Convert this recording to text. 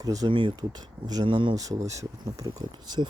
Розумію, тут вже наносилося, от, наприклад, це.